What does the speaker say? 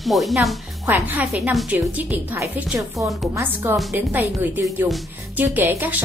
Mỗi năm, khoảng 2,5 triệu chiếc điện thoại feature phone của Maxcom đến tay người tiêu dùng, chưa kể các sản